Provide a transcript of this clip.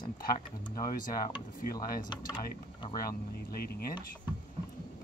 And pack the nose out with a few layers of tape around the leading edge.